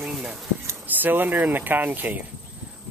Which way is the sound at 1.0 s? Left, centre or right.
Right.